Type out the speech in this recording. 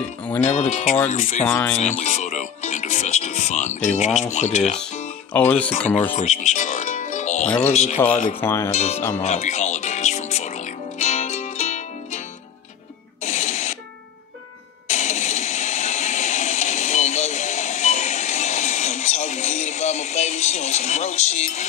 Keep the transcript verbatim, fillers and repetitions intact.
Whenever the card declines, family photo into festive fun. They wrong for this. Oh, this is a commercial. Christmas card. All Whenever the card declines, I just, I'm out. Happy holidays from Photoleap. Come on, baby. I'm talking good about my baby. She on some broke shit.